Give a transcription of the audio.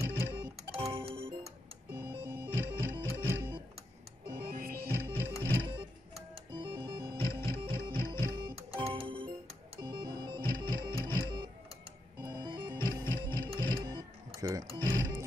Okay.